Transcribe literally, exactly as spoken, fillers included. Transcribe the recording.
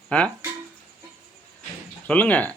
ஆ, சொல்லுங்கள்.